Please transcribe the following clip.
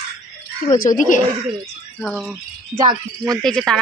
কি বলছো ওদিকে? ও যাক, মধ্যে যে তারা।